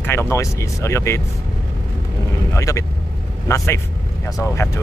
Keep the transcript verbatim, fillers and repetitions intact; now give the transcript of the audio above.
Kind of noise is a little bit, um, a little bit not safe. Yeah, so have to.